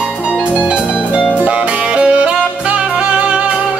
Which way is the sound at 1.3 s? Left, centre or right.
Right.